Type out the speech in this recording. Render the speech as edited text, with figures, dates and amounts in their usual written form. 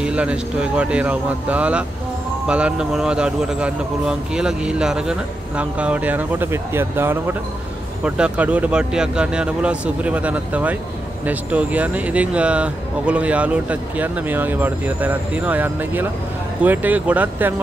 ගිහිල්ලා නෙස්ටෝ එක වටේ රවුමක් දාලා බලන්න මොනවද අඩුවට ගන්න පුළුවන් කියලා ගිහිල්ලා අරගෙන ලංකාවට යනකොට පෙට්ටියක් දානකොට පොඩ්ඩක් අඩුවට බඩු ටිකක් ගන්න යන්න පුළුවන් සුපිරිම තැනක් තමයි නෙස්ටෝ කියන්නේ. ඉතින් ඔයගොල්ලෝගේ යාළුවන්ටත් කියන්න මේ වගේ බඩු තියෙන තැනක් තියෙනවා යන්න කියලා. කුවේට් එකේ ගොඩක් තැන්.